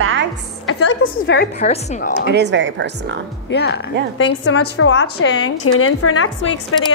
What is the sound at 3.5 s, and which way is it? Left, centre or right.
A woman's voice, left.